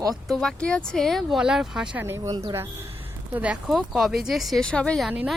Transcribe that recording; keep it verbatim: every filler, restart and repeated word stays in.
কত বাকি আছে বলার ভাষা নেই বন্ধুরা। তো দেখো কবে যে শেষ হবে জানি না।